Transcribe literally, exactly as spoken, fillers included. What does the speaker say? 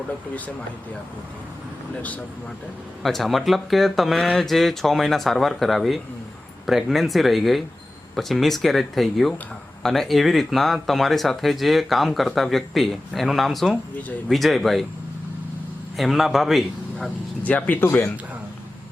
Product વિશે માહિતી આપી હતી નેટસર્ફ માટે. અચ્છા, મતલબ કે તમે જે છ મહિના સારવાર કરાવી, હમ. પ્રેગ્નન્સી રહી ગઈ, પછી મિસકેરેજ થઈ ગયું. હા. અને એવી રીતના તમારી સાથે જે કામ કરતા વ્યક્તિ, એનું નામ શું? વિજય. વિજયભાઈ, એમના ભાભી ભાભી. જ્યાં પીતુબેન. હા.